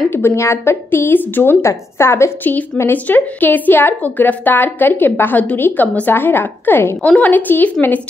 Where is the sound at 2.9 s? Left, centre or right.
Left.